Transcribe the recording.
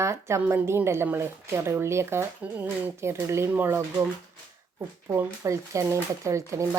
ചമ്മന്തി ഉണ്ടല്ലോ, നമ്മൾ ചെറിയുള്ളിയൊക്കെ, ചെറിയുള്ളിയും മുളകും ഉപ്പും വെളിച്ചെണ്ണയും പച്ച വെളിച്ചെണ്ണയും.